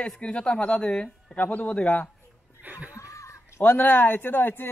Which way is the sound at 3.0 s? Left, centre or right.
Left.